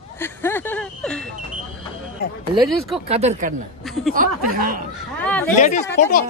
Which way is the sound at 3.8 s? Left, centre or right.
Centre.